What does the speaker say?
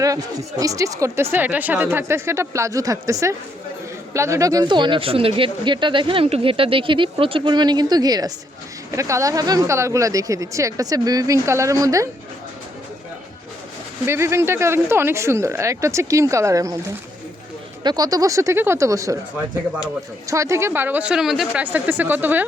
Stitch করতেছে। এটার সাথে থাকতেছে একটা প্লাজো থাকতেছে। প্লাজোটা কিন্তু অনেক সুন্দর। ঘেরটা দেখেন, আমি একটু ঘেরটা দেখিয়ে দিই। প্রচুর পরিমাণে কিন্তু ঘের আছে। এটা কালার হবে, আমি কালারগুলো দেখিয়ে দিচ্ছি। একটা হচ্ছে বেবি পিঙ্ক কালারের মধ্যে, বেবি পিঙ্কটা কালার কিন্তু অনেক সুন্দর। আর একটা হচ্ছে ক্রিম কালারের মধ্যে। এটা কত বছর থেকে কত বছর? 6 থেকে 12 বছর। 6 থেকে 12 বছরের মধ্যে। প্রাইস থাকতেছে কত ভাইয়া?